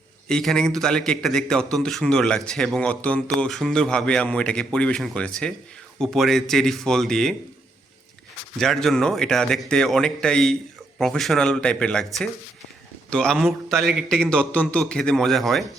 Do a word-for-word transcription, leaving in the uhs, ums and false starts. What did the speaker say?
এইখানে কিন্তু তালের কেকটা দেখতে অত্যন্ত সুন্দর লাগছে এবং অত্যন্ত সুন্দরভাবে আম্মু এটাকে পরিবেশন করেছে উপরে চেরি ফল দিয়ে, যার জন্য এটা দেখতে অনেকটাই প্রফেশনাল টাইপের লাগছে। তো আম্মুর তালের কেকটা কিন্তু অত্যন্ত খেতে মজা হয়।